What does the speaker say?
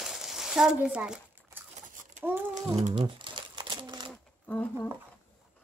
Çok güzel. Hı hı.